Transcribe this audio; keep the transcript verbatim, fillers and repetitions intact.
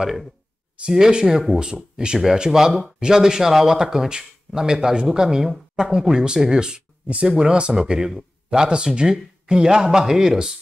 Aparelho. Se este recurso estiver ativado, já deixará o atacante na metade do caminho para concluir o serviço. E segurança, meu querido, trata-se de criar barreiras.